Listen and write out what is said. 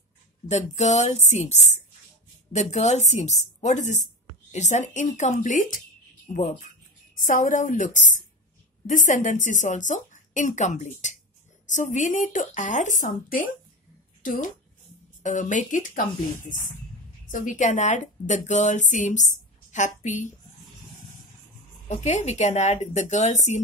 The girl seems. The girl seems. What is this? It's an incomplete verb. Saurav looks. This sentence is also incomplete. So we need to add something to make it complete this. So we can add the girl seems happy. Okay, we can add the girl seems.